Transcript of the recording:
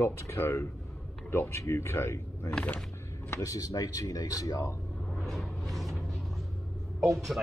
.co.uk. There you go. This is an 18 ACR. Alternator.